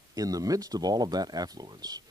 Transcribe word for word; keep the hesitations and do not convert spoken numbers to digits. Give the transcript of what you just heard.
In the midst of all of that affluence,